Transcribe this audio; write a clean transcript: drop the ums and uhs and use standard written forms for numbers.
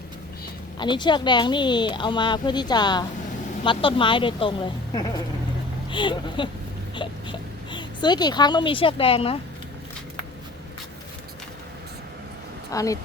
อันนี้เชือกแดงนี่เอามาเพื่อที่จะ มัดต้นไม้โดยตรงเลย ซื้อกี่ครั้งต้องมีเชือกแดงนะ อันนี้